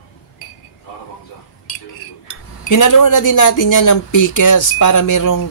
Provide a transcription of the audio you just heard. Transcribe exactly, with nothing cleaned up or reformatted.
Hinaluan na din natin yan ng pickles para merong